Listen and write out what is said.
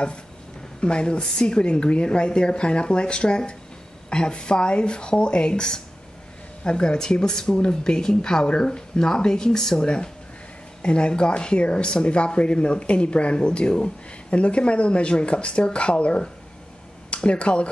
My little secret ingredient right there, pineapple extract. I have 5 whole eggs. I've got a tablespoon of baking powder, not baking soda. And I've got here some evaporated milk, any brand will do. And look at my little measuring cups. They're color.